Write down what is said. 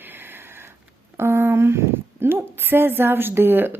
Ну, це завжди.